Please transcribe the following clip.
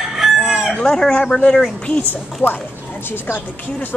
And let her have her litter in peace and quiet. And she's got the cutest